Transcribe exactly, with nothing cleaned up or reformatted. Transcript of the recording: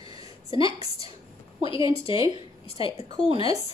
So next, what you're going to do is take the corners.